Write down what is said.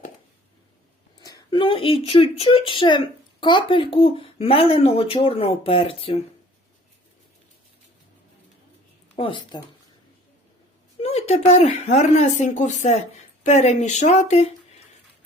Ну і чуть-чуть ще капельку меленого чорного перцю. Ось так. Ну і тепер гарнесенько все перемішати.